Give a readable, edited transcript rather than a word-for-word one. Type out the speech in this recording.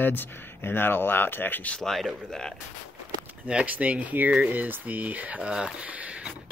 And that'll allow it to actually slide over that. Next thing here is the